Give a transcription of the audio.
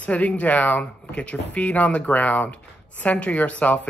Sitting down, get your feet on the ground, center yourself.